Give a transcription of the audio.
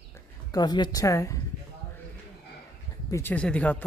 काफ़ी अच्छा है, पीछे से दिखाता।